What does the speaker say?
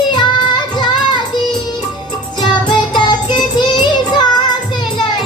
आजादी, जब तक थी सांस।